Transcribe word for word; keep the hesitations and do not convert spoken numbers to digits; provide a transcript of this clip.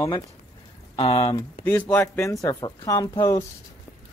Moment. Um, these black bins are for compost.